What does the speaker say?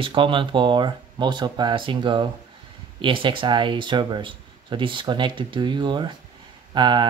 Is common for most of single ESXi servers. So this is connected to your